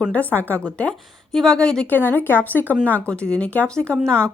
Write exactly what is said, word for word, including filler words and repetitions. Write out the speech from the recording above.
ಸಾಕಾಗುತ್ತೆ. ಇವಾಗ ಇದಕ್ಕೆ ನಾನು ಕ್ಯಾಪ್ಸಿಕಮ್ನ ಹಾಕೋತಿದ್ದೀನಿ. ಕ್ಯಾಪ್ಸಿಕಮ್ನ.